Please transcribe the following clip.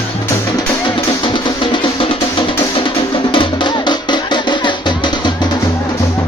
(no speech)